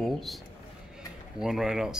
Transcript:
Pools. One right outside.